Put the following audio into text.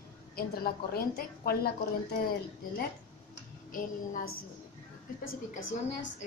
Entre la corriente, ¿cuál es la corriente del LED? En las especificaciones.